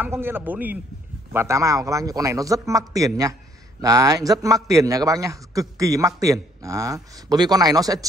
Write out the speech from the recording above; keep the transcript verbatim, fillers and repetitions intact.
Có nghĩa là bốn in và tám ao các bác nhé. Con này nó rất mắc tiền nha. Đấy, rất mắc tiền nha các bác nhá, cực kỳ mắc tiền. Đó. Bởi vì con này nó sẽ.